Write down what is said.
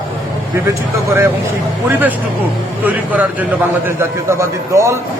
বিবেচিত করে এবং সেই পরিবেশটুকু তৈরি করার জন্য বাংলাদেশ জাতীয়তাবাদী দল।